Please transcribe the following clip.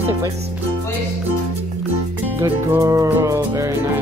Place. Good girl, very nice.